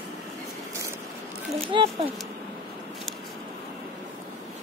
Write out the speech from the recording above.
Siapa?